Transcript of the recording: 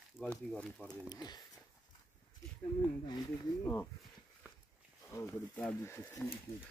गल्ती गर्नु पर्दैन कि। सिस्टममै हुँदा हुँदै पनि। अब फेरि प्राविधिक।